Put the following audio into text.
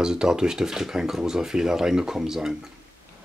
Also dadurch dürfte kein großer Fehler reingekommen sein.